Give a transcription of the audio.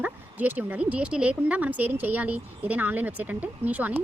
GST ఉండాలి. GST లేకుండా మనం సేలింగ్ చేయాలి ఏదైనా ఆన్లైన్ వెబ్సైట్ అంటే మీషో అని.